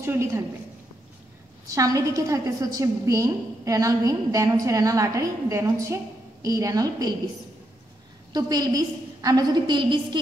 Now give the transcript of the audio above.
Posteriorly থাকবে। সামনের দিকে থাকতেছে হচ্ছে vein, renal vein, দেন হচ্ছে রেনাল আর্টারি, দেন হচ্ছে এই রেনাল পেলভিস। তো পেলভিস, আমরা যদি পেলভিসকে